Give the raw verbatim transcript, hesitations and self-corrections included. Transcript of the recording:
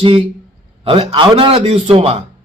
હવે આવનારા દિવસોમાં.